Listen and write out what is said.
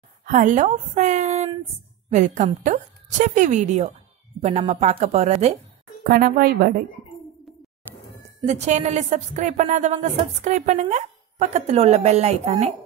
Hello friends, welcome to Cheffy video. இப்போ நம்ம பார்க்க போகிறது கணவாய் வடை. இந்த சேனலை சப்ஸ்கிரைப் பண்ணாதவங்க சப்ஸ்கிரைப் பண்ணுங்க, பக்கத்தில் உள்ள பெல் ஐக்கானை.